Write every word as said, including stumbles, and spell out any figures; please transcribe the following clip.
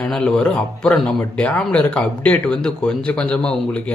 சேனலில் வரும். அப்புறம் நம்ம டேமில் இருக்க அப்டேட் வந்து கொஞ்சம் கொஞ்சமாக உங்களுக்கு.